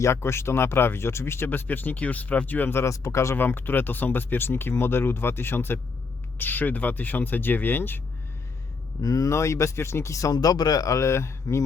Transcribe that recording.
Jakoś to naprawić. Oczywiście bezpieczniki już sprawdziłem, zaraz pokażę Wam, które to są bezpieczniki w modelu 2003-2009. No i bezpieczniki są dobre, ale mimo